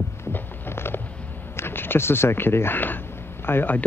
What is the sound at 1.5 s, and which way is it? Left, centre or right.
Speech, left.